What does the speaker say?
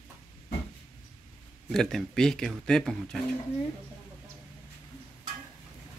Del Tempisque es usted, pues, muchacho.